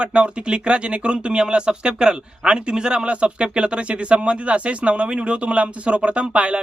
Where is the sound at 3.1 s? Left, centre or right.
Right.